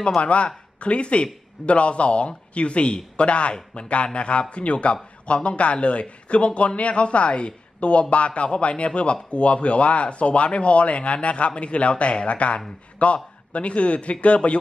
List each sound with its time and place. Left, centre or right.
0.2 s a man's voice: left